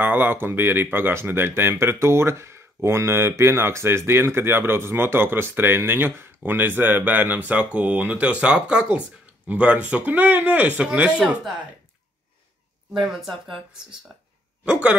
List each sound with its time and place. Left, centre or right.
0.0 s speech: right
13.0 s speech: centre
14.6 s speech: centre